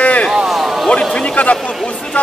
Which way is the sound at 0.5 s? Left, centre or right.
Centre.